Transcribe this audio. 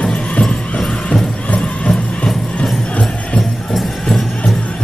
(no speech)